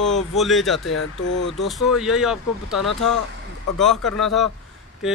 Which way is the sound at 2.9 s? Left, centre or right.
Left.